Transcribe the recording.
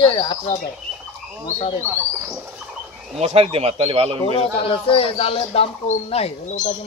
হাতরা দাও মশারি। মশারি দিয়ে মার তাহলে ভালো। জালের দাম কম নাই। ওটা।